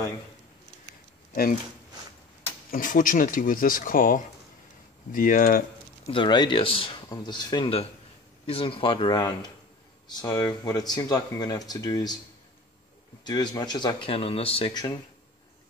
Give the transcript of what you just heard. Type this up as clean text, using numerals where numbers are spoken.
And unfortunately with this car, the radius of this fender isn't quite round. So what it seems like I'm going to have to do is do as much as I can on this section.